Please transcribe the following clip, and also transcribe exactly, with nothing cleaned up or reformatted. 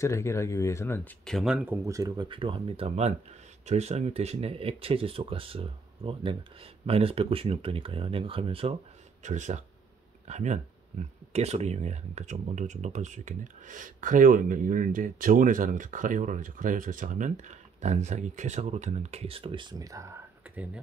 해결하기 위해서는 경한 공구 재료가 필요합니다만 절삭유 대신에 액체 질소가스로 냉, 마이너스 백구십육 도니까요. 냉각하면서 절삭하면 음, 가스로 이용해야 하니까 좀 온도 좀 높아질 수 있겠네요. Cryo, 이걸 이제 저온에서 하는 것을 cryo라고 하죠. Cryo 절삭하면 난삭이 쾌삭으로 되는 케이스도 있습니다. 이렇게 되겠네요.